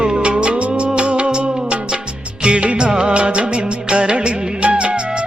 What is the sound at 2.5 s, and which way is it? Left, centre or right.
Music of bollywood, right.